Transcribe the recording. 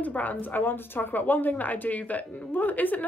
Brands, I wanted to talk about one thing that I do that isn't